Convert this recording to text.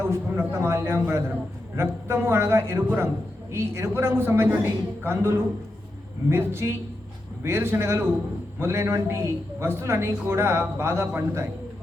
పుష్పం రక్తమాల్యాంబరధరం. రక్తము అనగా ఎరుపు రంగు. ఈ ఎరుపు రంగు సంబంధించినటువంటి కందులు, మిర్చి, వేరుశనగలు మొదలైనటువంటి వస్తువులన్నీ కూడా బాగా పండుతాయి.